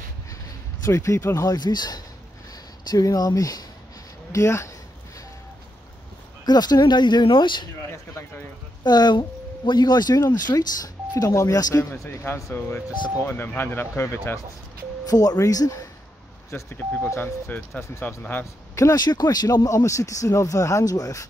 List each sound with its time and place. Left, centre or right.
0.8 s speech: left
1.5 s speech: left
6.4 s speech: left
8.8 s speech: left
12.0 s speech: left
15.0 s speech: left
16.4 s speech: left
18.0 s speech: left
18.4 s speech: left
18.9 s speech: left